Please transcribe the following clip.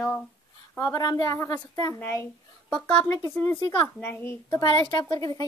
No. आप आराम से ऐसा कर सकते हैं? नहीं। पक्का आपने किसी ने सीखा? नहीं। तो पहला स्टेप करके दिखाइए।